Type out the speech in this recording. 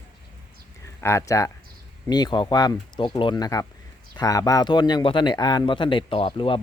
อาจจะ มีข้อความตกหล่นนะครับถ้าบ่าวโทนยังบ่ทันได้อ่านบ่ทันได้ตอบหรือว่า